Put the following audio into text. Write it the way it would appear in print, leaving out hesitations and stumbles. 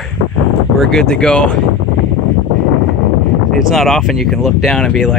We're good to go. It's not often you can look down and be like,